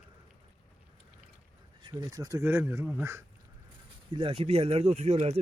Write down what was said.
Şöyle etrafta göremiyorum ama illaki bir yerlerde oturuyorlardır.